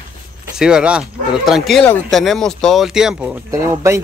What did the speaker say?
Sí, ¿verdad? Pero tranquila, tenemos todo el tiempo. Tenemos 20.